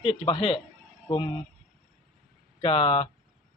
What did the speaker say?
State kiba heh kum ka.